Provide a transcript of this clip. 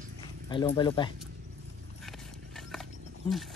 ไปลงไปลูกไป